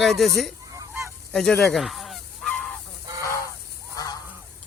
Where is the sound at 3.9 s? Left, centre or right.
Left.